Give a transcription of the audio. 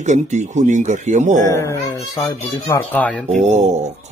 Kan tih khunin ka hria maw? Saibuli hnar kai an tih khu. Aw.